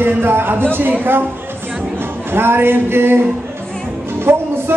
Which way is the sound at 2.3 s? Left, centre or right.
Right.